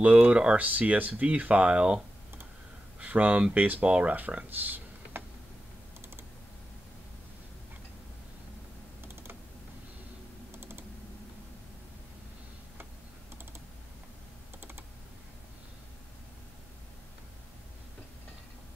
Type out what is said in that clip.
Load our CSV file from Baseball Reference.